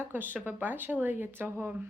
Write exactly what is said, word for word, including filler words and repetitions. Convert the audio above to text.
Також ви бачили, я цього.